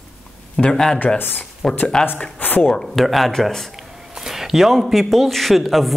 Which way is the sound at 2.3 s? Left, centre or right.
Left.